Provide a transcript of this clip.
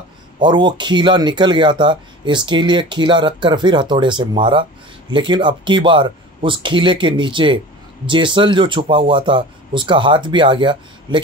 और वो खीला निकल गया था, इसके लिए खीला रखकर फिर हथौड़े से मारा। लेकिन अब की बार उस खीले के नीचे जेसल जो छुपा हुआ था उसका हाथ भी आ गया। लेकिन।